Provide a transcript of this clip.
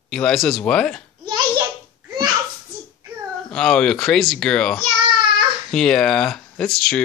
Eliza's what? Yeah, you're crazy girl. Oh, you're a crazy girl. Yeah. Yeah, that's true.